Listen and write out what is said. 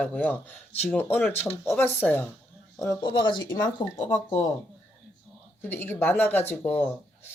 고요. 지금 오늘 처음 뽑았어요. 오늘 뽑아가지고 이만큼 뽑았고, 근데 이게 많아가지고.